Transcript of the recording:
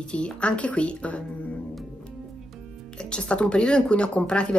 Anche qui c'è stato un periodo in cui ne ho comprati.